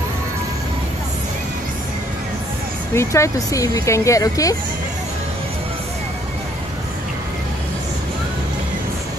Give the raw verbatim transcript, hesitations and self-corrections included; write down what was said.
We try to see if we can get, okay?